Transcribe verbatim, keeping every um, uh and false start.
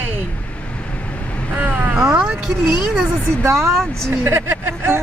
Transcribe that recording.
Ai, que linda essa cidade!